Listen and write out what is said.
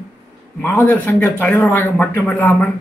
மாதர் சங்க தலைவராக மட்டுமல்லாமல்.